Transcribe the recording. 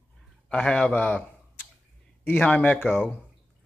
I have a Eheim Echo.